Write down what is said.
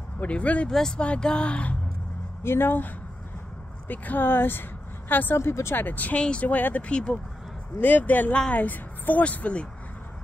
Were they really blessed by God? You know, because how some people try to change the way other people live their lives forcefully.